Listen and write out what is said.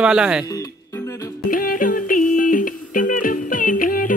वाला है।